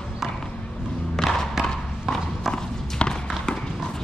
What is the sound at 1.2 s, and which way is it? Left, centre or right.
Thump, centre.